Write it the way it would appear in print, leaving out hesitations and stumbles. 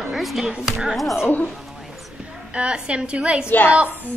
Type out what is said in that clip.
No. Sam Two Legs. Yes. Well,